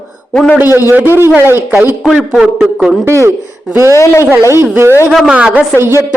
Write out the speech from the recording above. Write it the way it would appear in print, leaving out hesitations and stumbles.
உன்னுடைய எதிரிகளை கைக்குள் போட்டுக்கொண்டு வேலைகளை வேகமாக செய்ய.